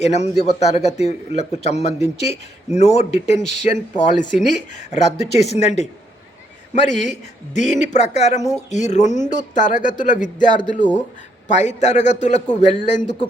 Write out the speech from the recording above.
8వ తరగతులకు సంబంధించి నో డిటెన్షన్ పాలసీని రద్దు చేసిందండి. మరి దీని ప్రకారము ఈ రెండు తరగతుల విద్యార్థులు పై తరగతులకు వెళ్ళేందుకు.